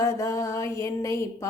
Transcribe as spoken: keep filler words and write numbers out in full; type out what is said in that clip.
என்னை.